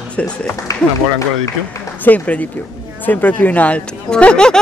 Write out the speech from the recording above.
Sì. Ma vuole ancora di più? Sempre di più, sempre più in alto.